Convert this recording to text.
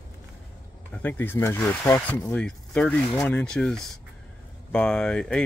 I think these measure approximately 31 inches by 8